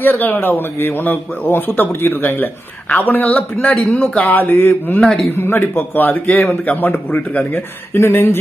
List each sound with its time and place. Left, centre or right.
0.0 s a man's voice: left